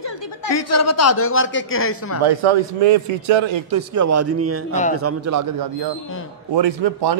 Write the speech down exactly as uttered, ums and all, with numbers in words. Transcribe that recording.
Feature बता दो एक बार क्या क्या है इसमें। भाई साहब इसमें फीचर एक तो इसकी आवाज ही नहीं है, आपके सामने चला के दिखा दिया, और इसमें पानी।